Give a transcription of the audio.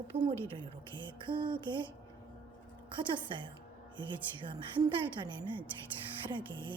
꽃봉오리를 이렇게 크게 커졌어요. 이게 지금 한 달 전에는 잘자라게.